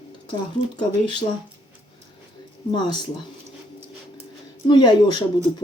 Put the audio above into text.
Така грудка вийшла масла. Ну, я його ще буду.